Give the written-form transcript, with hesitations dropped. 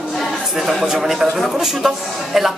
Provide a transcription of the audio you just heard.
Siete troppo giovani per averlo conosciuto, è la